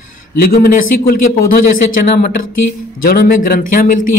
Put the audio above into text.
लिगुमिनेसी कुल के पौधों जैसे चना, मटर की जड़ों में ग्रंथियां मिलती